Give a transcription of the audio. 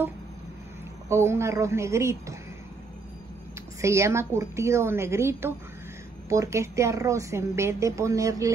O un arroz negrito. Se llama curtido o negrito porque este arroz, en vez de ponerle